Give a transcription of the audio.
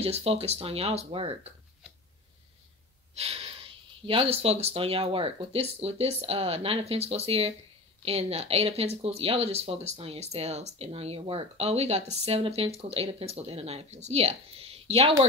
Just focused on y'all's work. Y'all just focused on y'all work. With this Nine of Pentacles here and the Eight of Pentacles, y'all are just focused on yourselves and on your work. Oh, we got the Seven of Pentacles, Eight of Pentacles, and the Nine of Pentacles. Yeah. Y'all work.